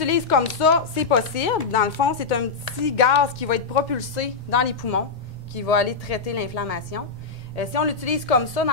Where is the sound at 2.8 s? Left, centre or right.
Left.